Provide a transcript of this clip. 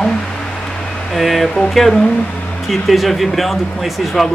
Qualquer um que esteja vibrando com esses valores.